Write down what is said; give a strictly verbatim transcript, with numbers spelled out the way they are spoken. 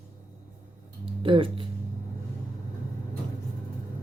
Dört.